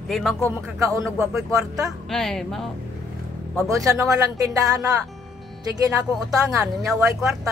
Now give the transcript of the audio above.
Di man ko makakaon og wa ko'y kwarta. Ay, mao. Magunsa naman lang tindahan na sige na ako utangan, nya way kwarta.